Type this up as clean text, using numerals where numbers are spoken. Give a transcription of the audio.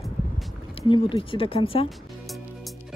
Не буду идти до конца.